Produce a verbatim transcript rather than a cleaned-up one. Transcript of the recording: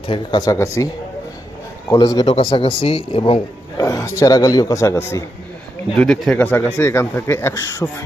থেকে কাছাকাছি, কলেজ গেটও কাছাকাছি এবং চেরাগালিও কাছাকাছি, দুই দিক থেকে কাছাকাছি। এখান থেকে একশো।